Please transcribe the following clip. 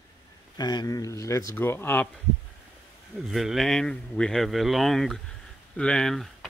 And let's go up the lane. We have a long lane.